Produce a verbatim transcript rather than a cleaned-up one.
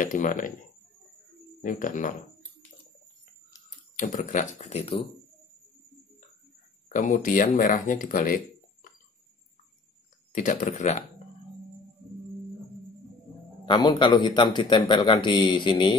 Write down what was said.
Di mana ini? Ini udah nol. Yang bergerak seperti itu. Kemudian merahnya dibalik, tidak bergerak. Namun kalau hitam ditempelkan di sini,